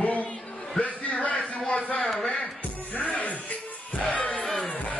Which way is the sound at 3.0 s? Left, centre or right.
Left.